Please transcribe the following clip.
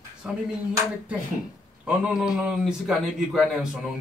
Sami mi hia ne 10. Ɔno no ne sika na ebi kura ne nso no.